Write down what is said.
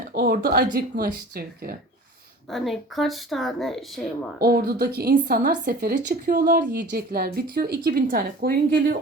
Ordu acıkmış çünkü. Hani kaç tane şey var? Ordudaki insanlar sefere çıkıyorlar. Yiyecekler bitiyor. 2000 tane koyun geliyor.